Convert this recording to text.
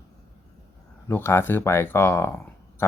ลูกค้าซื้อไปก็